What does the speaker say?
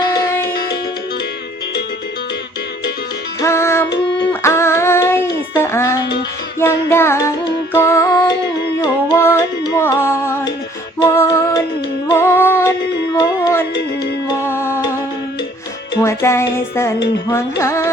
คำอ้ายสั่งยังดังก้องอยู่วอนวอนวอนวอนวอนวอน หัวใจสั่นห่วงหา